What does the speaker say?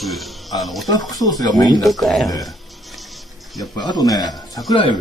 おたふくソースがメインだったんで、やっぱりあとね、桜エビ。